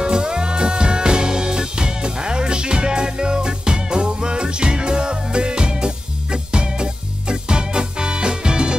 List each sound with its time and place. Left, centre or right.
0.0 s music: right